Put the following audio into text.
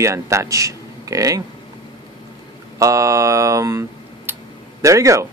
Untouch. Okay. There you go.